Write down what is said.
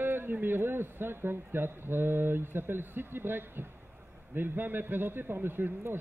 Numéro 54, il s'appelle City Break, né le 20 mai, présenté par Monsieur.